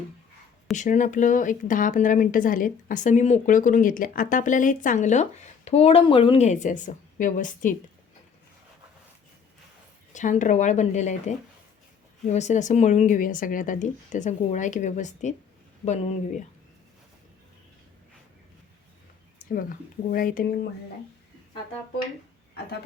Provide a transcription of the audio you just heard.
मिश्रण आपलं एक 10-15 मिनटं झालेत, असं मी मोकळं करून घेतलं. आता आपल्याला हे चांगलं थोडं मळून घ्यायचं आहे, असं व्यवस्थित छान रवाळ बनलेलं आहे ते. व्यवस्थित असं मळून घेऊया. सगळ्यात आधी त्याचा गोळा एक व्यवस्थित बनवून घेऊया. हे बघा, गोळा इथे मी मळला आहे. आता आपण.